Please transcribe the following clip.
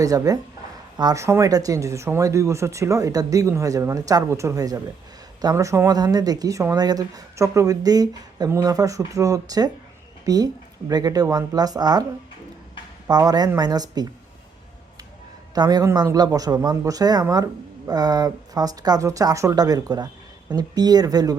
যাবে। আর সময়টা চেঞ্জ হয়েছে, সময় 2 বছর ছিল, এটা দ্বিগুণ হয়ে যাবে, মানে 4 বছর হয়ে যাবে। তো আমরা সমাধানে দেখি, সমাধানের ক্ষেত্রে চক্রবৃদ্ধি মুনাফার সূত্র হচ্ছে পি ব্র্যাকেটে 1 plus r power n minus p। তো আমি এখন মানগুলো বসাবো। মান বসায় আমার ফার্স্ট কাজ হচ্ছে আসলটা বের করা, মানে পি এর ভ্যালু।